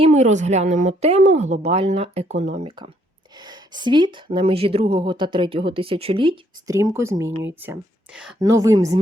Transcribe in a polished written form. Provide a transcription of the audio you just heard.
І ми розглянемо тему «Глобальна економіка». Світ на межі другого та третього тисячоліть стрімко змінюється. Новим